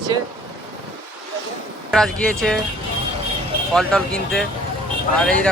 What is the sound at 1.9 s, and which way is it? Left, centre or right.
Speech, centre.